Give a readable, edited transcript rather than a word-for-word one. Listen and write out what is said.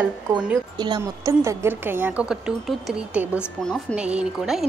కలుపుకోండి. ఇలా మొత్తం దగ్గరికి అయ్యాక ఒక 2 to 3 table spoon of నెయ్యిని కూడా.